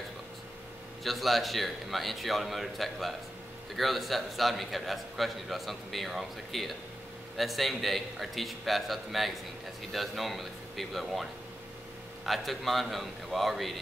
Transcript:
Textbooks. Just last year, in my entry automotive tech class, the girl that sat beside me kept asking questions about something being wrong with her Kia. That same day, our teacher passed out the magazine as he does normally for people that want it. I took mine home, and while reading,